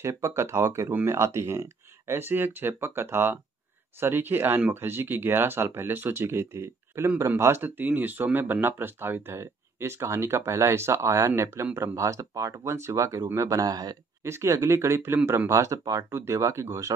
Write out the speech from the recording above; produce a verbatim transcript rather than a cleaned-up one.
क्षेपक कथाओं के रूप में आती हैं। ऐसी एक क्षेपक कथा सरीखे आयन मुखर्जी की ग्यारह साल पहले सोची गई थी। फिल्म ब्रह्मास्त्र तीन हिस्सों में बनना प्रस्तावित है। इस कहानी का पहला हिस्सा आयान ने film Brahmastra part one Shiva के रूप में बनाया है। इसकी अगली कड़ी film Brahmastra part two देवा की घोषणा।